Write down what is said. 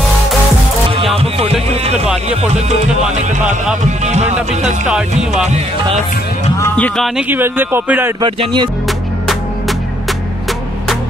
यहाँ पर photo shoot करवा दी है। फोटो शूट करवाने के बाद अब इवेंट अभी तक स्टार्ट नहीं हुआ, बस ये गाने की वजह से कॉपीराइट बढ़ जानी है।